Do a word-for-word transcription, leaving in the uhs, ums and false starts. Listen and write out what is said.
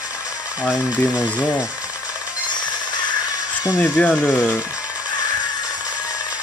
Un dinosaure. Je connais bien le.